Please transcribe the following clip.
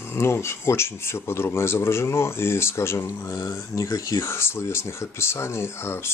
Ну, очень все подробно изображено и, скажем, никаких словесных описаний, а